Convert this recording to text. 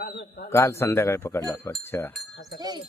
काल संध्याकाळी पकडला. अच्छा.